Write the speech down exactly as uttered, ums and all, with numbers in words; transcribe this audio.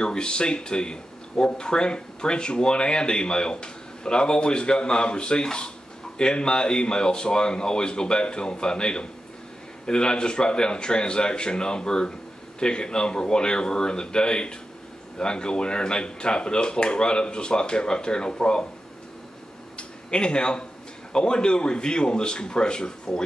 Receipt to you, or print, print you one and email. But I've always got my receipts in my email, so I can always go back to them if I need them. And then I just write down the transaction number, and ticket number, whatever, and the date. And I can go in there and they can type it up, pull it right up just like that right there, no problem. Anyhow, I want to do a review on this compressor for you.